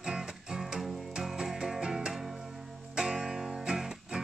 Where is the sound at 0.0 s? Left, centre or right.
Centre.